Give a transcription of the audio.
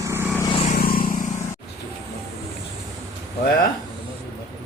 Oya.